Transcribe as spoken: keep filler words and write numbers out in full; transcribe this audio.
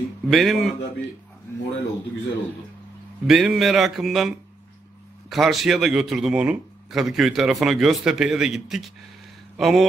Benim- Bana da bir moral oldu, güzel oldu. Benim merakımdan karşıya da götürdüm onu. Kadıköy tarafına, Göztepe'ye de gittik. Ama